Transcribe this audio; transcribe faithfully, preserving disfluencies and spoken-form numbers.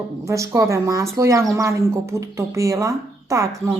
Вершкове масло, я його маленько підтопила, так, ну.